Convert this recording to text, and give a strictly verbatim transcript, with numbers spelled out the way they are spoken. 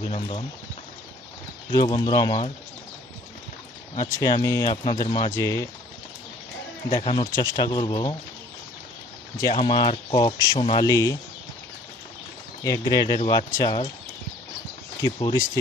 অভিনন্দন। প্রিয় বন্ধুরা আমার, আজকে আমি আপনাদের মাঝে দেখানোর চেষ্টা করব যে আমার কক সোনালি এ গ্রেডের বাচ্চার কি পরিস্থিতি।